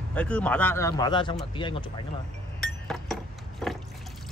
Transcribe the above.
Đấy, cứ mở ra xong là tí anh còn chụp ảnh nữa mà.